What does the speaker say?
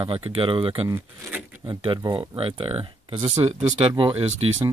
Have like a ghetto looking deadbolt right there, because this deadbolt is decent.